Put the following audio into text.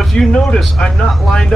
If you notice, I'm not lined